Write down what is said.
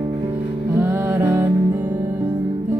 알았는데.